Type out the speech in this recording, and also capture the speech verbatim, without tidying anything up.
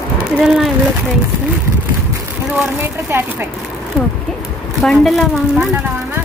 இதெல்லாம் எவ்வளோ ப்ரைஸு? இது ஒரு metre thirty five. Okay, பண்டலாக வாங்கினா? பண்டலாக வாங்கினா.